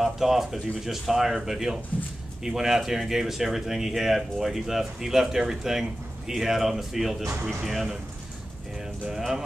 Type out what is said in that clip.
Off because he was just tired, but he went out there and gave us everything he had. Boy, he left everything he had on the field this weekend, and I'm